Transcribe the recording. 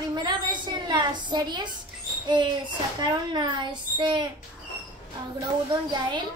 Primera vez en las series sacaron a Groudon y a él.